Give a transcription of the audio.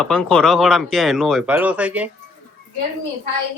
પંખો રહોડામાં ક્યાંય ન હોય, ભાડો થાય ક્યાંય? ગરમી થાય.